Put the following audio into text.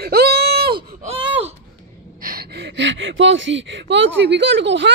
Oh! Oh! Foxy, Foxy, we got to go hide.